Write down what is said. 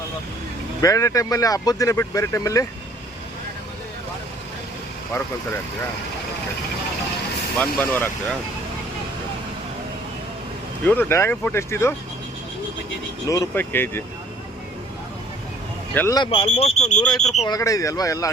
ಬೇರೆ ಟೈಮಲ್ಲಿ, ಹಬ್ಬದ ದಿನ ಬಿಟ್ಟು ಬೇರೆ ಟೈಮಲ್ಲಿ ವಾರಕ್ಕೊಂದ್ಸರಿ ಹಾಕ್ತೀರಾ? ಓಕೆ, ಭಾನುವಾರ ಹಾಕ್ತೀರಾ? ಇವ್ರದ್ದು ಡ್ರ್ಯಾಗನ್ ಫ್ರೂಟ್ ಎಷ್ಟಿದು? 100 ರೂಪಾಯಿ ಕೆಜಿ. ಎಲ್ಲ ಆಲ್ಮೋಸ್ಟ್ 150 ರೂಪಾಯಿ ಒಳಗಡೆ ಇದೆ ಅಲ್ವಾ ಎಲ್ಲ?